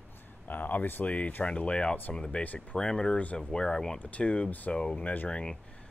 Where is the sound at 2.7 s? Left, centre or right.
Centre.